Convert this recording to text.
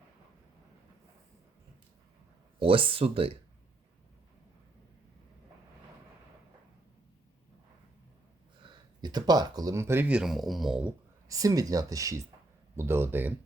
Ось сюди. І тепер, коли ми перевіримо умову, 7 відняти 6 буде 1.